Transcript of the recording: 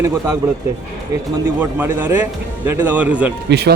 ಗೊತ್ತಾಗ್ಬಿಡುತ್ತೆ ಎಷ್ಟು ಮಂದಿ ವೋಟ್ ಮಾಡಿದ್ದಾರೆ. That is our result. ವಿಶ್ವಾಸ.